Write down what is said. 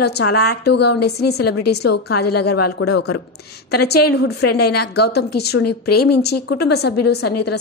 చాలా యాక్టివ్గా ఉండే సినీ సెలబ్రిటీస్లో కాజల్ అగర్వాల్ కూడా ఒకరు. తన చైల్డ్హుడ్ ఫ్రెండ్ అయిన గౌతమ్ కిచ్లుని ప్రేమించి కుటుంబ సభ్యులు, సన్నిహితుల